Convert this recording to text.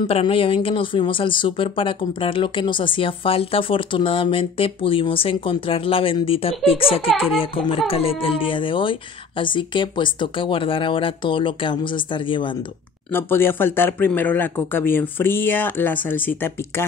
Temprano ya ven que nos fuimos al súper para comprar lo que nos hacía falta. Afortunadamente pudimos encontrar la bendita pizza que quería comer Kaleth el día de hoy. Así que pues toca guardar ahora todo lo que vamos a estar llevando. No podía faltar primero la coca bien fría, la salsita picante.